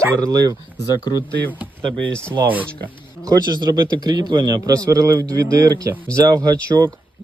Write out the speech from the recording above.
Сверлив, закрутив, в тебе є лавочка. Хочеш зробити кріплення, просверлив дві дирки, взяв гачок.